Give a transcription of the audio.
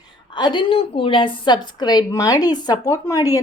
ಅದನ್ನು ಕೂಡ ಸಬ್ಸ್ಕ್ರೈಬ್ ಮಾಡಿ ಸಪೋರ್ಟ್ ಮಾಡಿ.